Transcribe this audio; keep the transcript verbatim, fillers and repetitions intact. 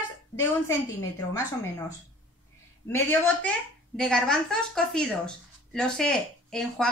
De un centímetro, más o menos. Medio bote de garbanzos cocidos. Los he enjuagado.